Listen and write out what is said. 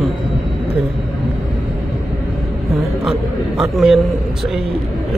ឃើញអត់មានស្អី។